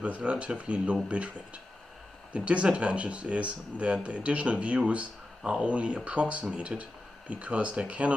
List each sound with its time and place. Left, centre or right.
0.0 s speech: right